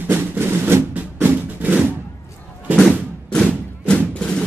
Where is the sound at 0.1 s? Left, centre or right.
Right.